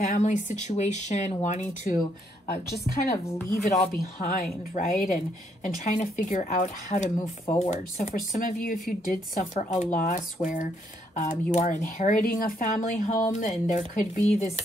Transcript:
Family situation, wanting to just kind of leave it all behind, right? And trying to figure out how to move forward. So for some of you, if you did suffer a loss where you are inheriting a family home, and there could be this